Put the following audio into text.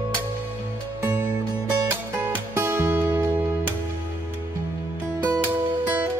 (no speech)